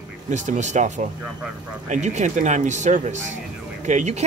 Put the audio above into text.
Mr. Mustafa. You're on private property. And you can't deny me service. Okay, you can't.